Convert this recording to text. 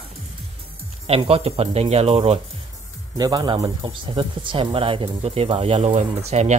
Em có chụp hình trên Zalo rồi. Nếu bác nào mình không thích xem ở đây thì mình có thể vào Zalo em mình xem nha.